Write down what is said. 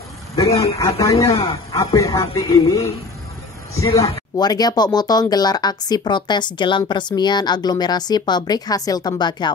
Dengan adanya APHT ini, silakan. Warga Paoc Motong gelar aksi protes jelang peresmian aglomerasi pabrik hasil tembakau.